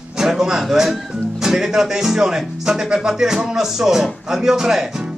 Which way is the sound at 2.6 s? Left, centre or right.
Centre.